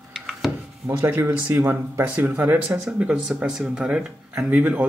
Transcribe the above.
Most likely we'll see one passive infrared sensor because it's a passive infrared, and we will